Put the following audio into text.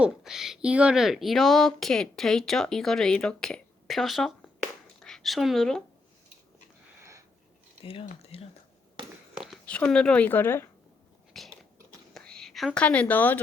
이거를 이렇게 돼 있죠? 이거를 이렇게 펴서 손으로 내려놔, 내려놔. 손으로 이거를 이렇게 한 칸을 넣어줘.